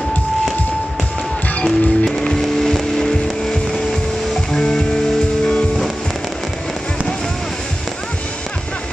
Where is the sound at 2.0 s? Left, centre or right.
Centre.